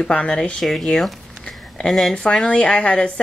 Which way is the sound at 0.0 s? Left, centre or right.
Left.